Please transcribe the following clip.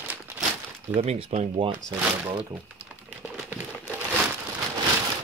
Let me explain why it's so diabolical.